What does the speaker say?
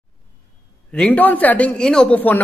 Ringtone setting in Oppo phone.